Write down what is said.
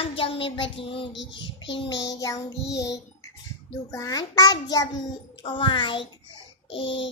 जब मैं बड़ी होंगी फिर मैं जाऊंगी एक दुकान पर, जब वहाँ एक।